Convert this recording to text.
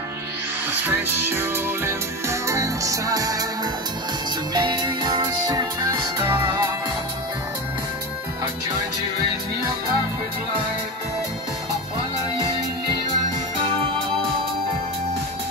A special influencer. To me, you're a superstar. I've joined you in your perfect life. I'll follow you near and far.